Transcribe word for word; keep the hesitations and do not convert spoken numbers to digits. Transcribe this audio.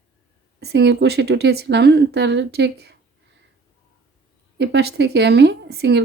Single crochet উঠিয়েছিলাম তার ঠিক এপাশ থেকে আমি সিঙ্গেল।